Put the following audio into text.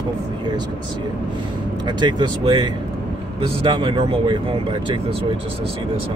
Hopefully you guys can see it. I take this way. This is not my normal way home, but I take this way just to see this.